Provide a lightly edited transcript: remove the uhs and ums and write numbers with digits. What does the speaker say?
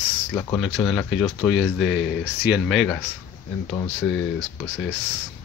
La conexión en la que yo estoy es de 100 megas, entonces pues es